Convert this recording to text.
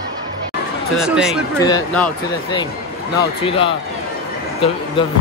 To the thing. To the, no, to the thing. No, to the.